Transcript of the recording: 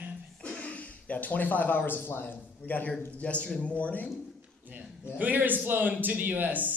Yeah, 25 hours of flying. We got here yesterday morning. Yeah. Who here has flown to the U.S.?